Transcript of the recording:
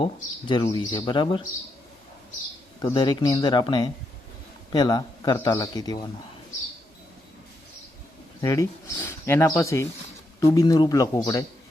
જરૂરી છે, બરાબર? તો દરેકની અંદર આપણે પહેલાં કર્તા લખી દેવાનું. રેડી? એના પછી ટુ બીનું રૂપ લખવું પડે.